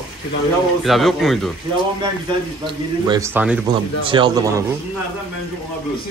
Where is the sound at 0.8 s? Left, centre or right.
Centre.